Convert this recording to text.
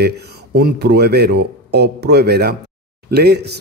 Un pruebero o pruebera le